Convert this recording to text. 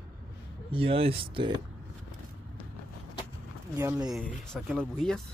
Ya le saqué las bujías.